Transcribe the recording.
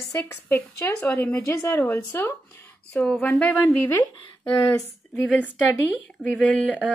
Six pictures or images are also. So one by one we will study, we will